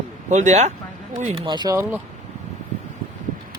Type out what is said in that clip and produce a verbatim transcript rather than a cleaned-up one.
Hold ah? Uy, mashallah.